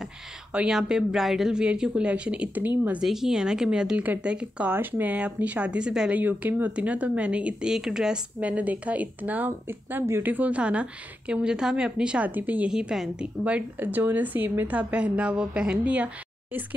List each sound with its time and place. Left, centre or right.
0.0 s a woman's voice: centre